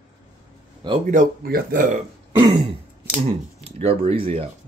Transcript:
Okie doke, we got the Gerbereasy out.